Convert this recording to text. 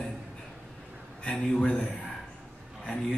And you were there. And you